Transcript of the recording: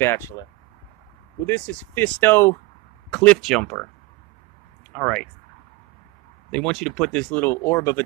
Spatula. Well, this is Fisto Cliffjumper. All right. They want you to put this little orb of a